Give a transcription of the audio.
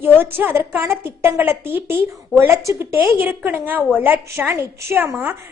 யோசிச்சு அதற்கான திட்டங்களை தீட்டி உழைச்சுக்கிட்டே இருக்கணுங்க. உழைச்சா நிச்சயமா.